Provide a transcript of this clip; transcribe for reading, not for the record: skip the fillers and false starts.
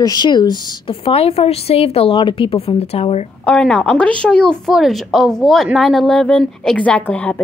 Shoes. The firefighters saved a lot of people from the tower. Alright, now I'm gonna show you a footage of what 9/11 exactly happened.